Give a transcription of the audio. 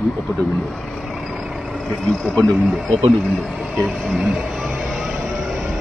You open the window. Okay, you open the window. Open the window. Okay, open the window.